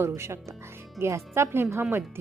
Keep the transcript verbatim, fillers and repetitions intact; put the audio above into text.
करू शकता. गॅसचा फ्लेम हा मध्यम.